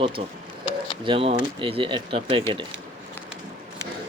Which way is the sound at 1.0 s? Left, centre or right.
Right.